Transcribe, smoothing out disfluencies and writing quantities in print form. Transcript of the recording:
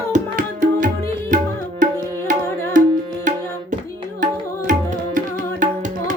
মাধুরী মাখিয়া রাখিয়া দিও তোমার।